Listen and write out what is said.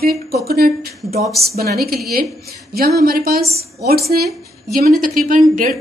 Coconut drops बनाने के लिए यहाँ हमारे पास ओट्स हैं। ये मैंने तकरीबन 1.5